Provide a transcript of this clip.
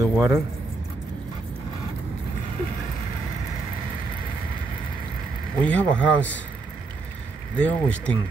The water. When you have a house, they always think